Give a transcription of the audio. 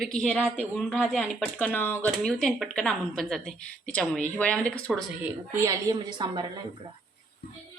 की हे राहते, ऊन राहते आणि पटकन गरमी होते आणि पटकन आंबून पण जाते. त्याच्यामुळे हिवाळ्यामध्ये कसं थोडंसं हे उकळी आली आहे म्हणजे सांबाराला इकडं.